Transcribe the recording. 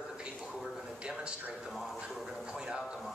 The people who are going to demonstrate the model, who are going to point out the model.